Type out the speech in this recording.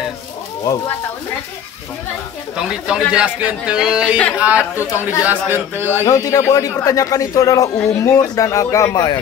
Wow. 2 tahun berarti. Tong dijelaskeun teuing atuh, tong dijelaskeun teuing. Yang tidak boleh dipertanyakan itu adalah umur dan agama ya.